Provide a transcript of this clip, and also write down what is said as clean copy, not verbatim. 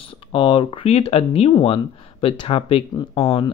or create a new one by tapping on